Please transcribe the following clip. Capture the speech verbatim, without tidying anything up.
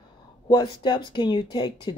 What steps can you take today?